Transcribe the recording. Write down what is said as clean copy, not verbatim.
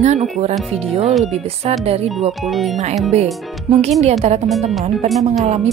Dengan ukuran video lebih besar dari 25 MB. Mungkin di antara teman-teman pernah mengalami